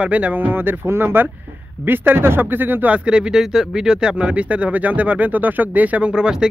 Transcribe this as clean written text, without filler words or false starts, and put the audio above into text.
পারবেন এবং আমাদের ফোন নাম্বার বিস্তারিত সব কিছু কিন্তু আজকের এই ভিডিওতে আপনারা বিস্তারিতভাবে জানতে পারবেন। তো দর্শক, দেশ এবং প্রবাস থেকে।